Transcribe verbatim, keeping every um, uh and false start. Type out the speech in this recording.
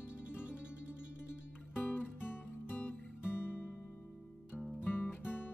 (no speech)